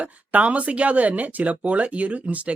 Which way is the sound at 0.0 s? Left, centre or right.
Right.